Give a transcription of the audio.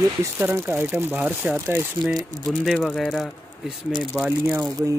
ये इस तरह का आइटम बाहर से आता है, इसमें बुंदे वगैरह, इसमें बालियाँ हो गई।